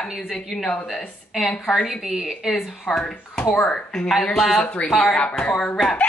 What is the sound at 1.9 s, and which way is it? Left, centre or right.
Speech, centre.